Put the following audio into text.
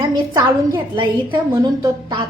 मी चाळून घेतला इथं, म्हणून तो.